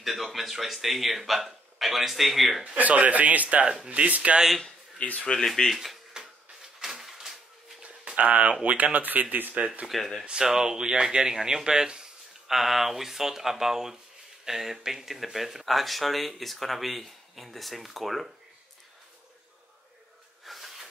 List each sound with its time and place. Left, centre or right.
0.0 s speech: centre
2.6 s speech: right
5.0 s speech: left
5.8 s a sound: centre
7.8 s a sound: right
8.2 s speech: right
9.8 s speech: centre
10.2 s speech: centre
20.4 s a sound: centre